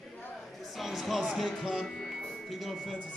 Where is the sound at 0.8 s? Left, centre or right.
Centre.